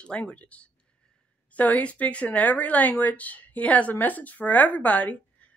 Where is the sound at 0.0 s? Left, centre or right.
Centre.